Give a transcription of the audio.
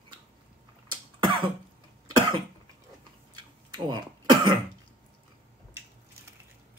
Oh wow.